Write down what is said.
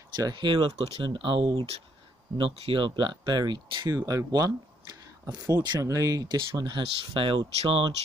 So here I've got an old Nokia BlackBerry 201. Unfortunately, this one has failed charge.